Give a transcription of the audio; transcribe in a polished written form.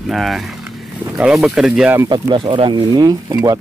Nah, kalau bekerja 14 orang ini pembuat.